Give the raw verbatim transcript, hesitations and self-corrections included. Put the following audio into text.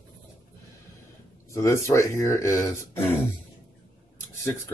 So this right here is six